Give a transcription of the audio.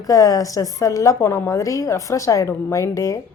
Stress எல்லாம் போன மாதிரி ரெஃப்ரெஷ் ஆகிடும் மைண்டே.